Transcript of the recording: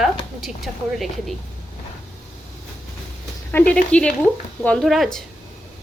ঠিকঠাক করে রেখে দিই। আন্টি, এটা কি লেবু? গন্ধরাজ?